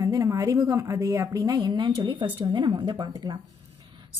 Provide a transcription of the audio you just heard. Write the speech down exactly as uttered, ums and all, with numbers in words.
வந்து நம்ம அறிமுகம் அது அப்படின்னா என்னன்னு சொல்லி ஃபர்ஸ்ட் வந்து நம்ம வந்து பார்த்துக்கலாம்.